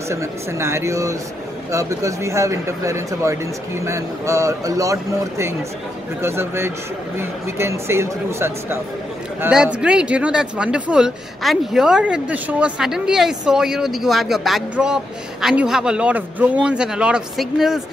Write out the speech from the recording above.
Scenarios, because we have interference avoidance scheme and a lot more things because of which we can sail through such stuff. That's great, you know, that's wonderful. And here at the show, suddenly I saw, you know, you have your backdrop and you have a lot of drones and a lot of signals.